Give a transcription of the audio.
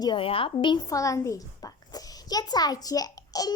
Videoya 1000 falan değil bak. Yeter ki 50.